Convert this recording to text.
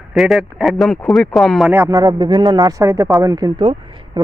Rate একদম খুবই কম, মানে আপনারা বিভিন্ন নার্সারিতে পাবেন কিন্তু।